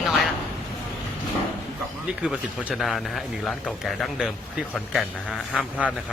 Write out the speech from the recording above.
น้อยละ นี่คือประสิทธิ์โภชนานะฮะอีกหนึ่งร้านเก่าแก่ดั้งเดิมที่ขอนแก่นนะฮะห้ามพลาดนะครับ